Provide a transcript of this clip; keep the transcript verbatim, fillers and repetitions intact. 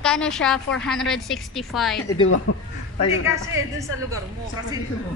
Kano siya? four hundred sixty-five. Eh, di ba? Hindi kasi dun sa lugar mo. Kasi.